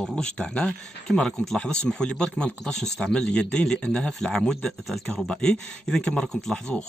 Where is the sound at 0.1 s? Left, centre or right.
Centre.